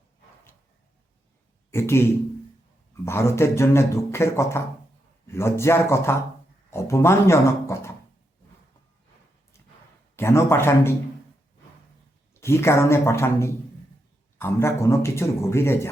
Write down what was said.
এটি ভারতের জন্য দুঃখের কথা, লজ্জার কথা, অপমানজনক কথা। কেন পাঠাননি, কী কারণে পাঠাননি, আমরা কোনো কিছুর গভীরে।